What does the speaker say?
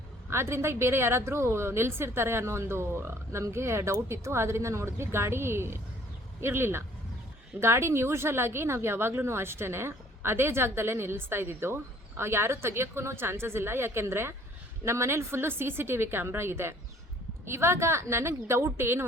ಆದ್ದರಿಂದ ಬೇರೆ ಯಾರಾದರೂ ನಿಲ್ಲಿಸಿರ್ತಾರೆ ಅನ್ನೋ ಒಂದು ನಮಗೆ ಡೌಟ್ ಇತ್ತು. ಆದ್ದರಿಂದ ನೋಡಿದ್ವಿ, ಗಾಡಿ ಇರಲಿಲ್ಲ. ಗಾಡಿ ಯೂಶ್ವಲ್ ಆಗಿ ನಾವು ಯಾವಾಗ್ಲೂ ಅಷ್ಟೇ ಅದೇ ಜಾಗದಲ್ಲೇ ನಿಲ್ಲಿಸ್ತಾ ಇದ್ದಿದ್ದು. ಯಾರೂ ತೆಗಿಯೋಕ್ಕೂ ಚಾನ್ಸಸ್ ಇಲ್ಲ. ಯಾಕೆಂದರೆ ನಮ್ಮ ಮನೇಲಿ full CCTV camera ಇದೆ. ಇವಾಗ ನನಗೆ ಡೌಟ್ ಏನು.